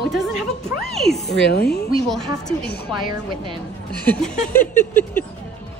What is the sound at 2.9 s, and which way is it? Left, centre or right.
Speech, centre.